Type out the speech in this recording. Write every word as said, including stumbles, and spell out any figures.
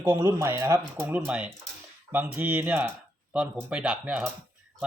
กรงรุ่นใหม่นะครับกรงรุ่นใหม่ บางทีเนี่ย ตอนผมไปดักเนี่ยครับ